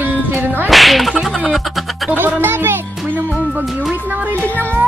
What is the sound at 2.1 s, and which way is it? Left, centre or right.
Music, right.